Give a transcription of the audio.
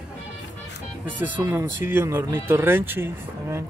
Este es un Oncidium ornithorhynchis, también.